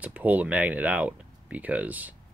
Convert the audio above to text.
to pull the magnet out because